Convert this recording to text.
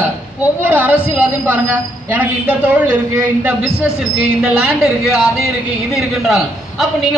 ஒவ்வொரு அரசியல்வாதியும் பாருங்க, எனக்கு இந்த தொழில் இருக்கு, இந்த பிசினஸ் இருக்கு, இந்த லேண்ட் இருக்கு, அது இருக்கு, இது இருக்குன்றாங்க. அப்ப நீங்க